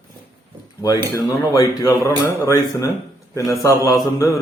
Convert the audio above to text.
White എന്ന് പറഞ്ഞാൽ white കളറാണ് റൈസിന്. പിന്നെ സർലാസ് ഉണ്ട്.